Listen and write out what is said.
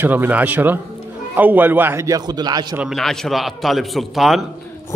10 من 10. أول واحد ياخذ 10 من 10 الطالب سلطان.